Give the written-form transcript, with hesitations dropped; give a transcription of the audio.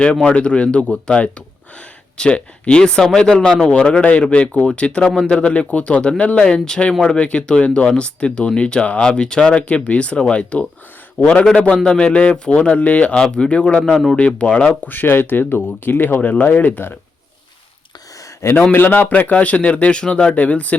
ಮಾಡಿದ್ರು ಎಂದು ಗೊತ್ತಾಯಿತು. ಛೆ, ಈ ಸಮಯದಲ್ಲಿ ನಾನು ಹೊರಗಡೆ ಇರಬೇಕು, ಚಿತ್ರಮಂದಿರದಲ್ಲಿ ಕೂತು ಅದನ್ನೆಲ್ಲ ಎಂಜಾಯ್ ಮಾಡಬೇಕಿತ್ತು ಎಂದು ಅನಿಸ್ತಿದ್ದು ನಿಜ. ಆ ವಿಚಾರಕ್ಕೆ ಬೇಸರವಾಯಿತು. ಹೊರಗಡೆ ಬಂದ ಮೇಲೆ ಫೋನಲ್ಲಿ ಆ ವಿಡಿಯೋಗಳನ್ನು ನೋಡಿ ಭಾಳ ಖುಷಿಯಾಯಿತು ಎಂದು ಗಿಲ್ಲಿ ಅವರೆಲ್ಲ ಹೇಳಿದ್ದಾರೆ. ಇನ್ನು ಮಿಲನಾ ಪ್ರಕಾಶ್ ನಿರ್ದೇಶನದ ಡೆವಿಲ್.